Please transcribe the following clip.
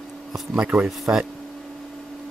A microwave FET.